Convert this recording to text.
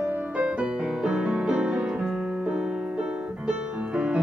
(no speech)